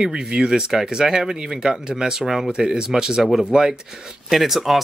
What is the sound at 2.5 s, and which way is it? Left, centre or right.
Speech, right.